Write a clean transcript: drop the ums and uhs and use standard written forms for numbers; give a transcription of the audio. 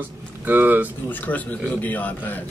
Cause it was Christmas. We'll give y'all a pass.